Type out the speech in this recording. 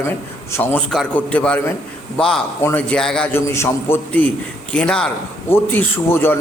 সংস্কার করতে পারবেন বা কোনো জায়গা জমি সম্পত্তি কেনার অতি শুভ।